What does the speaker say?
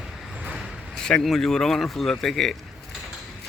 শেখ মুজিবুর রহমানের পূজা থেকে।